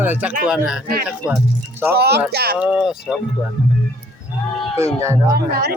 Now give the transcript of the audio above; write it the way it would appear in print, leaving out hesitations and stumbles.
ได้จักขวดนะ ได้จักขวด สองขวด สองจ้ะ โอ้ สองขวด ปลื้มใหญ่เนาะ